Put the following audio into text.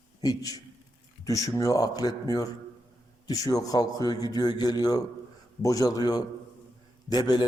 Hiç. Düşünmüyor, akletmiyor. Düşüyor, kalkıyor, gidiyor, geliyor, bocalıyor, debeleniyor.